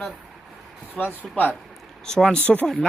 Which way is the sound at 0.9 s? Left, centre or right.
Left.